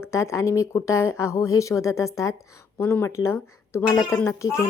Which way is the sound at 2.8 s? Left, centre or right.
Left.